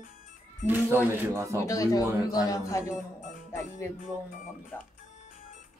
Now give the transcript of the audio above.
물속에 들어가서 물속에 물건을 가져오는 겁니다. 입에 물어오는 겁니다.